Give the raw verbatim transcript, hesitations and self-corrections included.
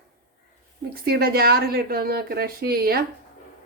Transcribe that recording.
മിക്സിയുടെ ജാറിലിട്ടൊന്ന് ക്രഷ് ചെയ്യുക.